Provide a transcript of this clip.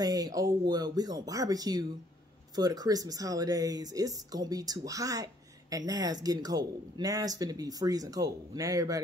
Saying, oh, well, we gonna barbecue for the Christmas holidays. It's gonna be too hot. And now it's getting cold. Now it's finna be freezing cold. Now everybody